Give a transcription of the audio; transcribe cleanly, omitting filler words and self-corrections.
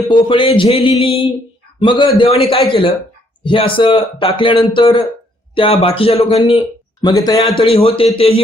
पोफळे झेलिली. मग देवाने काय केलं, हे असं टाकल्यानंतर त्या बाकीच्या लोकांनी मग तया तळी होते तेही.